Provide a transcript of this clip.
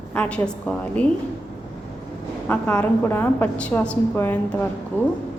Add చేసుకోవాలి. ఆ కారం కూడా పచ్చి వాసన పోయేంత వరకు.